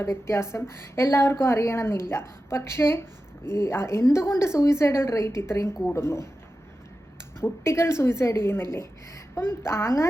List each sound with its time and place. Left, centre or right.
0.0 s a woman's voice: left
7.3 s a woman's voice: left